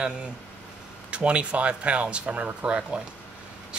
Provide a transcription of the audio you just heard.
125 pounds, if I remember correctly.